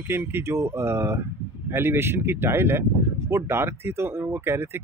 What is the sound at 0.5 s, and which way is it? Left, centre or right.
Speech, right.